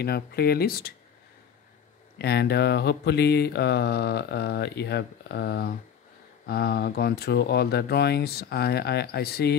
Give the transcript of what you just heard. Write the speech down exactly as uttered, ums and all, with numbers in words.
In our playlist, and uh, hopefully uh, uh, you have uh, uh, gone through all the drawings. I, I, I see.